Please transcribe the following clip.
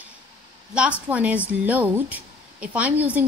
Last one is load. If I'm using